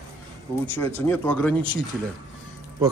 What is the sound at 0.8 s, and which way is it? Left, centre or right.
Speech, centre.